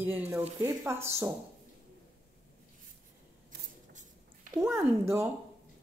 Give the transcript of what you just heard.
Miren lo que pasó. Cuando